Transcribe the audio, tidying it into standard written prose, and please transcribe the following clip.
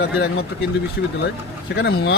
রাজ্যের একমাত্র কেন্দ্রীয় বিশ্ববিদ্যালয়, সেখানে।